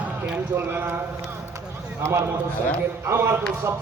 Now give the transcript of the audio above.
কেন চলবে না? আমার মোটরসাইকেল, আমার প্রস্রাব।